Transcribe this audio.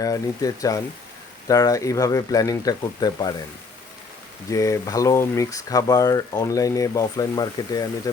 নিতে চান তারা এইভাবে প্ল্যানিংটা করতে পারেন যে ভালো মিক্স খাবার অনলাইনে বা অফলাইন মার্কেটে আমি এটা।